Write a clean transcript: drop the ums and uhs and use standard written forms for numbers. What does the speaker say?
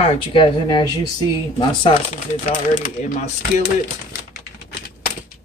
All right, you guys, and as you see, my sausage is already in my skillet.